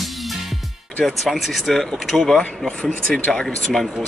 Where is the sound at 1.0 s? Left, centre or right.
Centre.